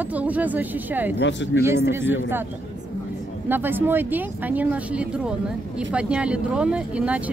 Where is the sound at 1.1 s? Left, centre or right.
Left.